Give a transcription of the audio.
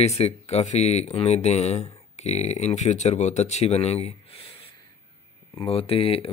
से काफ़ी उम्मीदें हैं कि इन फ्यूचर बहुत अच्छी बनेगी। बहुत ही।